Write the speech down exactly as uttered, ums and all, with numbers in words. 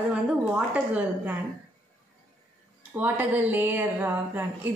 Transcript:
அது வந்து water girl brand, water girl layer brand.